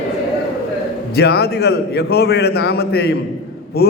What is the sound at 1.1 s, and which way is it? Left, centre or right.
A man's voice, left.